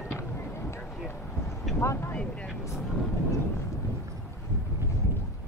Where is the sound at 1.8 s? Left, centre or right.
Left.